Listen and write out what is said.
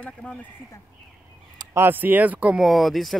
Que más necesitan. Así es como dice.